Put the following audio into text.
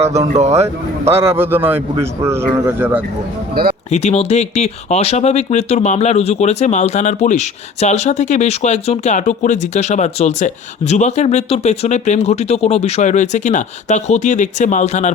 কারাদণ্ড হয় তার আবেদন আমি পুলিশ প্রশাসনের কাছে রাখবো। ইতিমধ্যে একটি অস্বাভাবিক মৃত্যুর মামলা রুজু করেছে মাল থানার পুলিশ। চালসা থেকে বেশ কয়েকজনকে আটক করে জিজ্ঞাসাবাদ চলছে। যুবকের মৃত্যুর পেছনে প্রেম ঘটিত কোনো বিষয় রয়েছে কিনা তা খতিয়ে দেখছে মাল থানার।